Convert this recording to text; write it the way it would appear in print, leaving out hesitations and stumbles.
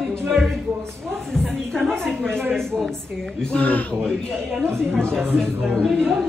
Jewelry box. What is it? You cannot see jewelry box here. You see no toy. You are not seeing how she has sent.